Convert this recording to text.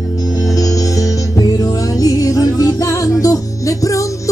Pero al ir olvidando, de pronto.